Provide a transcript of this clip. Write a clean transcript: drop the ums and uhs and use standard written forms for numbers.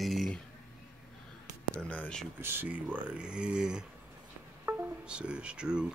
And as you can see right here, it says Drew.